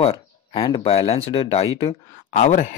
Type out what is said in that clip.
And balanced diet our.